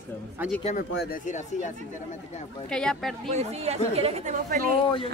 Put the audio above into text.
Angie, ¿qué me puedes decir así, ya, sinceramente, qué me puedes decir? Que ya perdimos. Pues sí, así quieres que estemos felices.